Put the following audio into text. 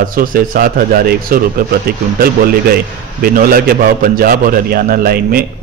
से 7,100 रुपये प्रति क्विंटल बोले गए। बिनौला के भाव पंजाब और हरियाणा लाइन में।